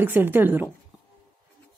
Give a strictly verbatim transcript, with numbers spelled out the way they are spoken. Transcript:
எடுத்து எழுதுறோம்.